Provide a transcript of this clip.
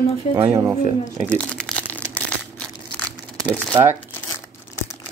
En ont fait. Ouais, ils en ont fait. Ok. Next pack.